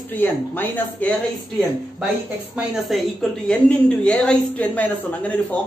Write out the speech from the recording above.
To n minus a raise to n by x minus a equal to n into a raise to n minus 1. അങ്ങനെ ഒരു.